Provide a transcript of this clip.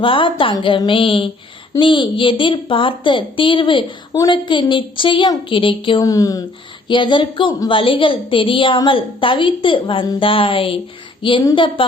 வா தங்கமே, நீ எதிர்பார்த்த தீர்வு உனக்கு நிச்சயம் கிடைக்கும். எதற்கும் வழிகள் தெரியாமல் தவித்து வந்தாய். எந்த